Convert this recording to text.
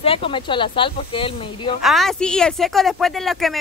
Seco me echó la sal porque él me hirió. Ah, sí, y el seco después de lo que me